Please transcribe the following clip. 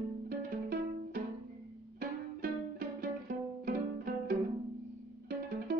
(no speech)